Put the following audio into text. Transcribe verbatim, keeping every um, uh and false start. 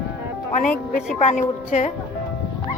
অনেক বেশি পানি উঠছে।